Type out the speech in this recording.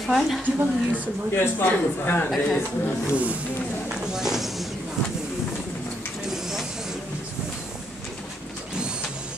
Phone? Do you want to use the microphone? Yes, microphone. Okay.